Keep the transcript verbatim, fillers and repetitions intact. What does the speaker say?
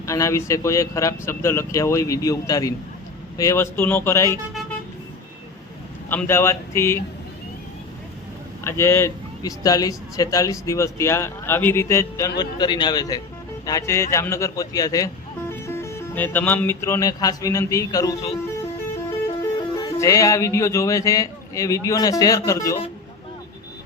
આના વિશે કોઈએ ખરાબ શબ્દ લખ્યા હોય વિડીયો ઉતારીને, તો એ વસ્તુ ન કરાય. અમદાવાદથી આજે પિસ્તાલીસ છેતાલીસ દિવસ થયા આવી રીતે જ દંડવત કરીને આવે છે. આજે જામનગર પહોંચ્યા છે ને તમામ મિત્રોને ખાસ વિનંતી કરું છું, જે આ વિડીયો જોવે છે એ વિડીયોને શેર કરજો.